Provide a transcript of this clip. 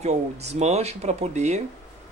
Que eu desmancho para poder.